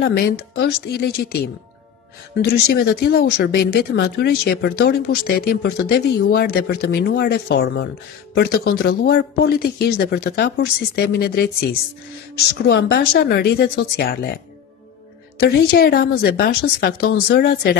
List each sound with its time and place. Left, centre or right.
0.0 s speech: left
2.4 s speech: left
12.6 s speech: left